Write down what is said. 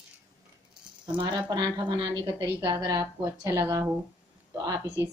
हमारा पराठा बनाने का तरीका अगर आपको अच्छा लगा हो तो आप इसे।